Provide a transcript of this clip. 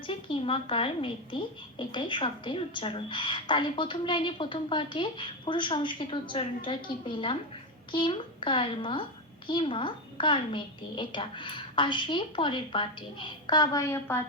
কিমা কার মেতি, এটাই শব্দের উচ্চারণ। তাহলে প্রথম লাইনে প্রথম পার্টে পুরো সংস্কৃত উচ্চারণটা কি পেলাম? কিম কর্ম কিমা কর্মেতি, এটা। আসি পরের পার্টে, কাবায়া।